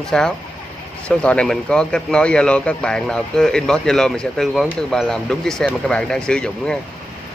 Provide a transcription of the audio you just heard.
6. Số điện thoại này mình có kết nối Zalo, các bạn nào cứ inbox Zalo mình sẽ tư vấn cho các bạn làm đúng chiếc xe mà các bạn đang sử dụng nha.